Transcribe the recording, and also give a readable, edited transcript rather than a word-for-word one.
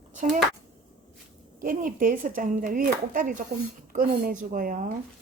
청양 깻잎 대여섯 장입니다. 위에 꼭다리 조금 끊어내주고요.